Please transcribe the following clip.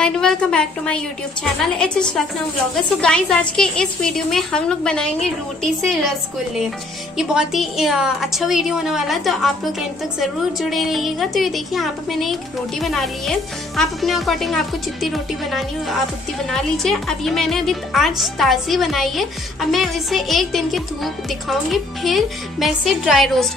And welcome back to my YouTube channel HS Lucknow vlogger. So guys, आज के इस video में हम लोग बनाएंगे रोटी से रसगुल्ले। ये बहुत ही अच्छा वीडियो होने वाला है, तो आप लोग एंड तक ज़रूर जुड़े रहिएगा। तो ये देखिए, यहाँ पर मैंने एक रोटी बना ली है। आप अपने अकॉर्डिंग आपको जितनी रोटी बनानी हो आप उतनी बना लीजिए। अब ये मैंने अभी आज ताज़ी बनाई है। अब मैं इसे एक दिन की धूप दिखाऊंगी, फिर मैं इसे ड्राई रोस्ट।